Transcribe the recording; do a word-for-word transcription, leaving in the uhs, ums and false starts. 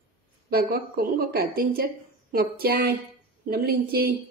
Và có cũng có cả tinh chất ngọc trai, nấm linh chi.